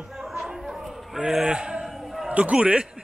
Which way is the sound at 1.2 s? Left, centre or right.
Centre.